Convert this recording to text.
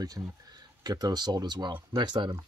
We can get those sold as well. Next item.